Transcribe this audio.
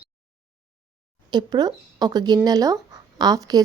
ఇప్పుడు ఒక గిన్నెలో హాఫ్ కేజీ.